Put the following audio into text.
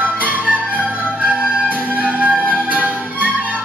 (no speech)